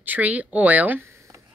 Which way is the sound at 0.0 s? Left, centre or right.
Right.